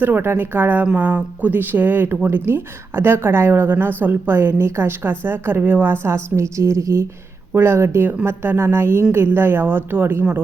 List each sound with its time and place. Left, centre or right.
0.0 s a woman's voice: right